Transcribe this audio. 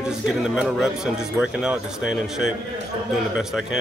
Just getting the mental reps and just working out, just staying in shape, doing the best I can.